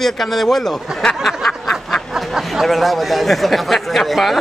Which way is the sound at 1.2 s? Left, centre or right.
Centre.